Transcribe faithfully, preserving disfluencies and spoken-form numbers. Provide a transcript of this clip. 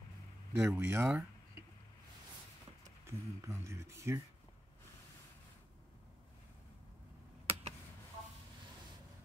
There we are. Okay, I'm gonna leave it here.